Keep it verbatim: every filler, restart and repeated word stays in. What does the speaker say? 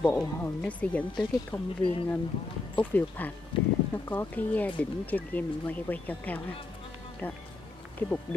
Bộ hồi nó sẽ dẫn tới cái công viên um, Oakville Park. Nó có cái đỉnh trên kia, mình quay quay cao cao ha. Đó, cái bục.